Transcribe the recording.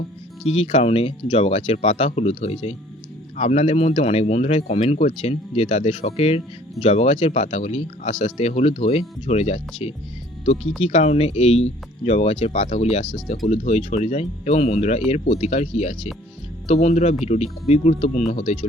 কী কী কারণে জবা গাছের পাতা হলুদ হয়ে যায়। আপনাদের মধ্যে অনেক বন্ধুরাই কমেন্ট করছেন যে তাদের শখের জবা গাছের পাতাগুলি আস্তে আস্তে হলুদ হয়ে ঝরে যাচ্ছে। তো কী কী কারণে এই জবা গাছের পাতাগুলি আস্তে আস্তে হলুদ হয়ে ঝরে যায় এবং বন্ধুরা এর প্রতিকার কী আছে? তো বন্ধুরা, ভিডিওটি খুবই গুরুত্বপূর্ণ হতে চলেছে।